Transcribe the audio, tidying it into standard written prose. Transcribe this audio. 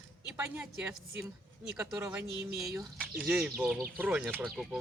И понятия в цім никоторого не имею. Ей-богу, Проня Прокоповна.